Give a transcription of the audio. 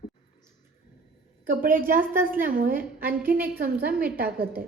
कपडे जास्त असल्यामुळे आणखीन एक चमचा मीठ टाकत आहे.